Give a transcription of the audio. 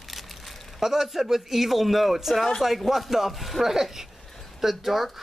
I thought it said with evil notes, and I was like, what the frick? The Dark.